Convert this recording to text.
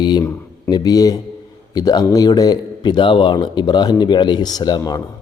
നബിയെ, ഇത് അങ്ങയുടെ പിതാവാണ്, ഇബ്രാഹിം നബി അലൈഹിസ്സലാമാണ്.